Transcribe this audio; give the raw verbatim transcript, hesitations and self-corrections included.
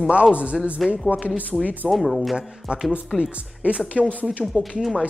Mouses, eles vêm com aqueles switches Omron, né? Aqui nos cliques. Esse aqui é um switch um pouquinho mais